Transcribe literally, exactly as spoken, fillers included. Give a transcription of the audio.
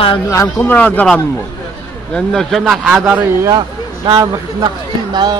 عندكم راه درامو، لأن الجماعة الحضرية ما تناقشتي مع.